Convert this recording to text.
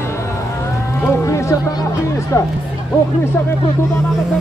O Christian tá na pista. O Christian vem pro tudo ou nada.